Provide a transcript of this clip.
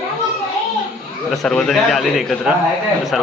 आता सर्वजण इथे आलेत एकत्र. आता सर्व.